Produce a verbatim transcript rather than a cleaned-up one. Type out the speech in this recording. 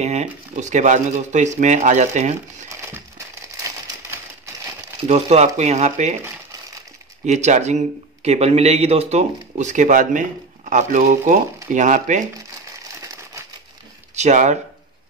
हैं। उसके बाद में दोस्तों इसमें आ जाते हैं। दोस्तों आपको यहाँ पे ये चार्जिंग केबल मिलेगी दोस्तों। उसके बाद में आप लोगों को यहाँ पे चार।